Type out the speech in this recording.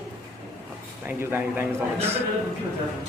Thank you, thank you, thank you so much.